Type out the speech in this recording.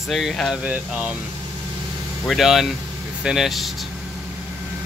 There you have it. We're done. We finished.